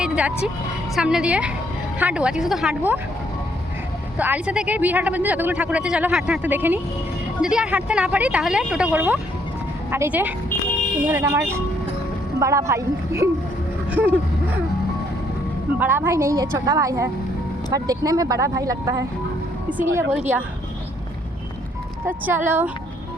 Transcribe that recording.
এই যে যাচ্ছি সামনে দিয়ে, হাঁটবো আজকে, শুধু হাঁটবো। তো আলিশা থেকে বীরহাটা পর্যন্ত যতগুলো ঠাকুর আছে, চলো হাঁটতে হাঁটতে দেখে নিই। যদি আর হাঁটতে না পারি তাহলে টোটো করবো। আর এই যে ইনি হলেন আমার बड़ा भाई। बड़ा भाई नहीं है, छोटा भाई है, पर देखने में बड़ा भाई लगता है, इसीलिए बोल दिया। तो चलो।